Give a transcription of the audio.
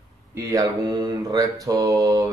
Y algún resto.